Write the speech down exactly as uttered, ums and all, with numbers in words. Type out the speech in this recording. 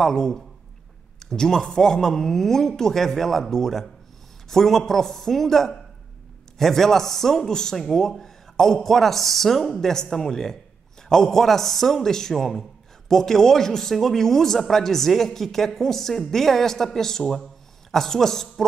Falou de uma forma muito reveladora. Foi uma profunda revelação do Senhor ao coração desta mulher, ao coração deste homem. Porque hoje o Senhor me usa para dizer que quer conceder a esta pessoa as suas